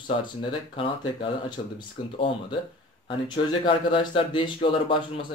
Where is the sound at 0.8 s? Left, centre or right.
Left.